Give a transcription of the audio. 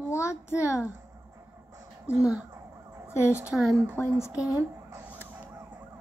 What the? My first time playing this game.